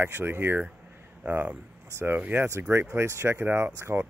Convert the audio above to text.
Actually here. So yeah, it's a great place. Check it out. It's called